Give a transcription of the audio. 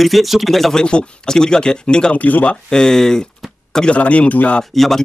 Vérifier soki mpenza eza vrai ou faux, parce que oyebi kaka ndenge kaka mokili ezoba, Kabila azalaka ne mutu ya bato.